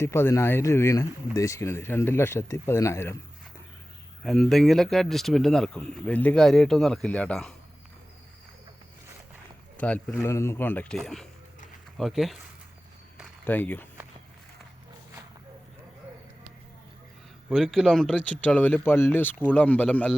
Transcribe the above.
10,000 രൂപയാണ് ഉദ്ദേശിക്കുന്നത്. 2,10,000. എന്തെങ്കിലുമൊക്കെ അഡ്ജസ്റ്റ്മെൻറ്റ് നടക്കും, വലിയ കാര്യമായിട്ടൊന്നും നടക്കില്ല കേട്ടോ. താല്പര്യമുള്ളവരൊന്ന് കോണ്ടാക്ട് ചെയ്യാം. Okay, thank you. 1 kilometre ചുറ്റളവിൽ പള്ളി, സ്കൂൾ, അമ്പലം.